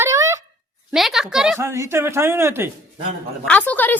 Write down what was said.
કર્યો હે? મેં કક કર્યો? અસાં હિતે વેઠા આહિयूं न हिते। આ શું કર્યું?